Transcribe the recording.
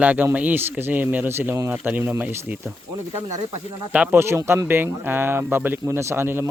Alagang mais kasi meron silang mga tanim na mais dito. Tapos yung kambing, babalik muna sa kanilang.